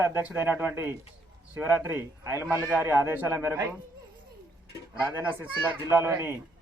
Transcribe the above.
అధ్యక్షుడైనటువంటి శివరాత్రి ఐలమల్లి గారి ఆదేశాల మేరకు రాజన్న సిరిసిల్ల జిల్లాలోని